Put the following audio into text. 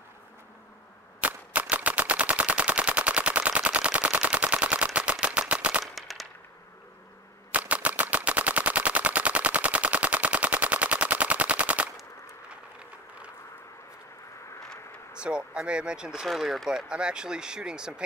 So I may have mentioned this earlier, but I'm actually shooting some